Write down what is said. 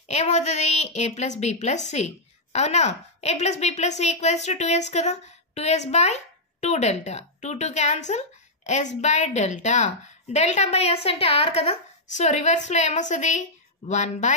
ఏమవుతుంది? A plus B plus C, అవునా? A plus B plus C equals to 2S కదా. 2S by 2 delta, 2 2 cancel, S by delta. Delta by S అంటే R కదా. So రివర్స్లో ఏమొస్తుంది? One by.